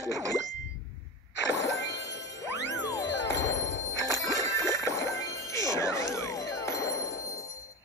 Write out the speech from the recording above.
Shuffling.